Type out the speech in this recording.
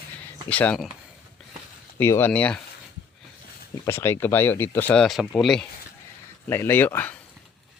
Isang uyuan niya. Ipasakay kabayo dito sa Sampuli. Layo-layo.